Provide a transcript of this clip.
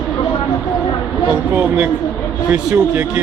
Полковник Фесюк, який